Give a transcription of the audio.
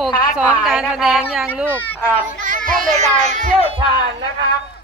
ซ้อมการแสดงยังลูก ผู้ในการเชี่ยวชาญนะคะ